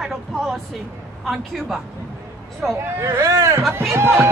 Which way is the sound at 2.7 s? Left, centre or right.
Right.